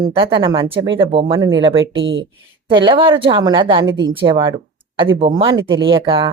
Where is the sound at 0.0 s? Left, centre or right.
Centre.